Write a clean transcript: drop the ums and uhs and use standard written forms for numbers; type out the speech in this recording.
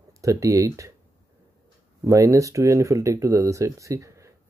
38 minus 2n, if you take to the other side, see,